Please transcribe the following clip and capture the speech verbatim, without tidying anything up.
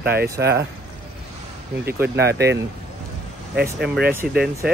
Tayo sa yung likod natin, S M Residences.